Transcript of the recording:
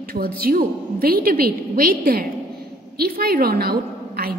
Towards you. Wait a bit, wait there. If I run out, I